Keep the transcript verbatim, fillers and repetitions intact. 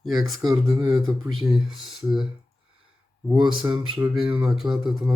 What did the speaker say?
Jak skoordynuję to później z głosem przy robieniu na klatę, to na